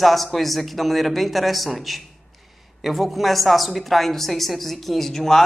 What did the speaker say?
As coisas aqui de uma maneira bem interessante. Eu vou começar subtraindo 615 de um lado.